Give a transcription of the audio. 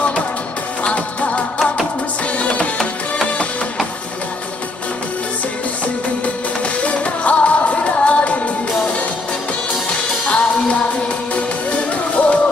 하나 둘 셋. 아리아리 쓸쓸히 아라리요 아리아리.